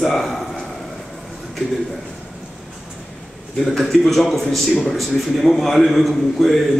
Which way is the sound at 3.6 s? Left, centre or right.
Centre.